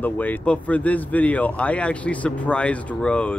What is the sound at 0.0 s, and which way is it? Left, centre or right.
Speech, centre.